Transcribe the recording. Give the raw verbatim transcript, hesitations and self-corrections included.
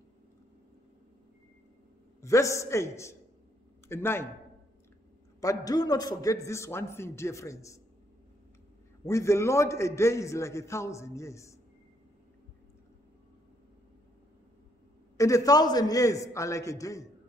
Verse eight and nine. But do not forget this one thing, dear friends. With the Lord, a day is like a thousand years. And a thousand years are like a day.